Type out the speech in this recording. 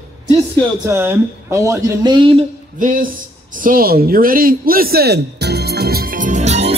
Disco time. I want you to name this song. You ready? Listen.